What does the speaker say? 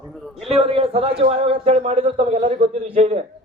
ಇಲ್ಲಿವರೆಗೆ ಸದಾಶಿವ ಆಯೋಗ ಅಂತ ಹೇಳಿ ಮಾಡಿದ್ರು, ತಮಗೆಲ್ಲರಿಗೂ ಗೊತ್ತಿದ್ದ ವಿಷಯ ಇದೆ.